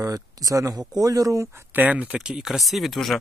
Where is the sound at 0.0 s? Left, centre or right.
Right.